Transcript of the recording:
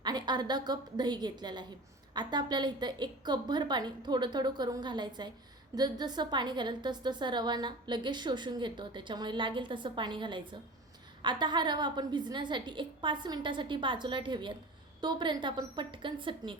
आणि अर्धा कप दही घेतलेला आहे. आता आपल्याला इथं एक कपभर पाणी थोडं थोडं करून घालायचं आहे. जसं पाणी घालेल तसं तसं रवा ना लगेच शोषून घेतो, त्याच्यामुळे लागेल तसं पाणी घालायचं. आता हा रवा आपण भिजण्यासाठी एक 5 मिनिटासाठी बाजूला ठेवूयात. तोपर्यंत आपण पटकन चटणी.